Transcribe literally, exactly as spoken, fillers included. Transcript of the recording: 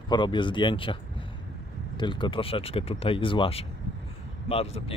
Porobię zdjęcia, tylko troszeczkę tutaj złażę. Bardzo pięknie.